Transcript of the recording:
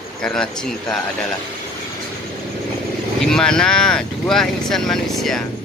Karena cinta adalah di mana dua insan manusia.